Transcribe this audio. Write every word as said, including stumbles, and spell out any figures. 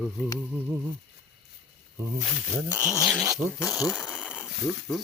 เดี๋ยวนะ